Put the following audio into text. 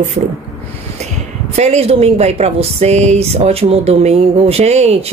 Feliz domingo aí pra vocês, ótimo domingo. Gente,